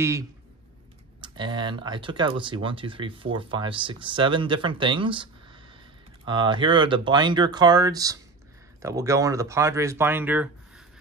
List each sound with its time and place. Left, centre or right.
0.0 s speech: centre